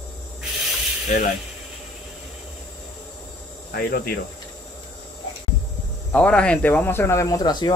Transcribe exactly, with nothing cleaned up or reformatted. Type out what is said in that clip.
Ahí. Ahí lo tiro. Ahora, gente, vamos a hacer una demostración.